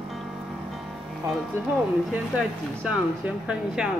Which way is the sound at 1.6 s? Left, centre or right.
Right.